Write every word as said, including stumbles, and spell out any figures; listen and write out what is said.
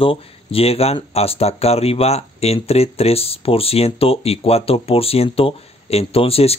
Llegan hasta acá arriba entre tres por ciento y cuatro por ciento. Entonces